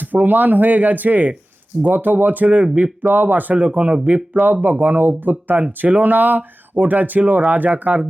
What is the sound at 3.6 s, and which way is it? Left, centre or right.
Speech, right.